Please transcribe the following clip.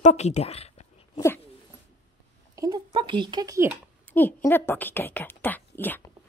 Bakkie daar. Ja. In dat bakkie, kijk hier. Hier, in dat bakkie kijken. Daar, ja.